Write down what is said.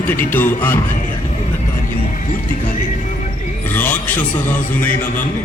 అంతటితో ఆ తల్లి అనుకున్న కార్యం పూర్తి కాలేదు. రాక్షసరాజునైన నన్ను.